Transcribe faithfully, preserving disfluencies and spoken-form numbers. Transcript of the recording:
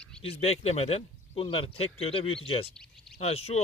Biz beklemeden bunları tek gövde büyüteceğiz. Ha şu.